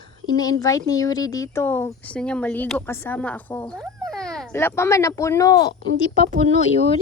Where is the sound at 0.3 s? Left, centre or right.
Centre.